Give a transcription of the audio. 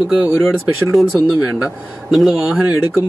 നമുക്ക് ഒരുപാട് special tools ഒന്നും വേണ്ട. നമ്മൾ വാഹനം എടുക്കുമ്പോൾ.